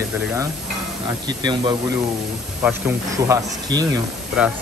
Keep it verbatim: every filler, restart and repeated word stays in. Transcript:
Tá ligado? Aqui tem um bagulho, acho que é um churrasquinho pra